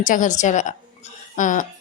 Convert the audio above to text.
घरच्या.